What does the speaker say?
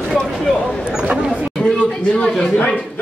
Минут, минута, минут.